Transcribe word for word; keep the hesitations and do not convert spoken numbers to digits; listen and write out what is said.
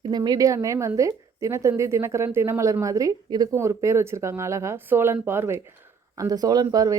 இந்த media name வந்து தினத்தந்தி, தினகரன், தினமலர் மாதிரி இதுக்கும் ஒரு பேர் வச்சுருக்காங்க அழகாக, சோழன் பார்வை. அந்த சோழன் பார்வை.